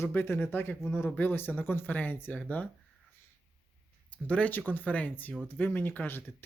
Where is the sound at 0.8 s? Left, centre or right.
Centre.